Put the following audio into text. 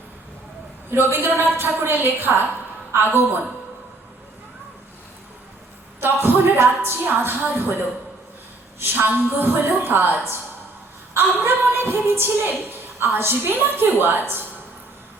রবীন্দ্রনাথ ঠাকুরের লেখা আগমন। তখন রাত্রি আধার হলো, সাঙ্গ হলো কাজ, আমরা মনে ভেবেছিলেন আসবে না কেউ আজ।